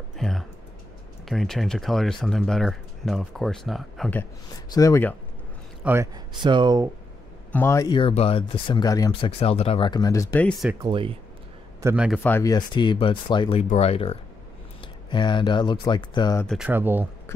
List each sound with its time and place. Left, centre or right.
0.2 s a sound: centre
1.2 s speech: centre
5.9 s speech: centre
7.5 s speech: centre
10.8 s speech: centre
11.8 s speech: centre
12.2 s speech: centre
16.4 s speech: centre